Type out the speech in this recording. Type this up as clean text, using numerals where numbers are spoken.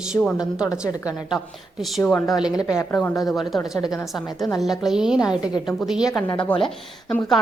Tissue കൊണ്ടൊന്ന് തുടച്ചെടുക്കണം കേട്ടോ. Tissue കൊണ്ടോ അല്ലെങ്കിൽ പേപ്പർ കൊണ്ടോ ഇതുപോലെ തുടച്ചെടുക്കുന്ന സമയത്ത് നല്ല ക്ലീൻ ആയിട്ട് കിട്ടും. പുതിയ കണ്ണട പോലെ നമുക്ക്.